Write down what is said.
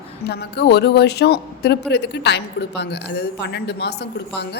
நமக்கு ஒரு வருஷம் திருப்புறதுக்கு டைம் கொடுப்பாங்க. அதாவது 12 மாதம் கொடுப்பாங்க.